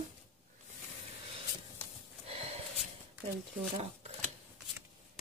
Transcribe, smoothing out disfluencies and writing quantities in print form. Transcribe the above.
Pentru rac.